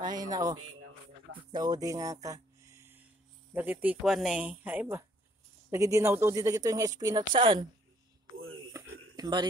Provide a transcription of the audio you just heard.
Ay, nao. Naudi nga ka. Dagiti kwan eh. Ay ba. Dagiti naudi dagiti nga spinach saan? Bari.